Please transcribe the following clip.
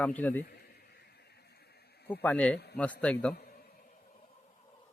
आमची नदी खूप पाणी आहे, मस्त एकदम.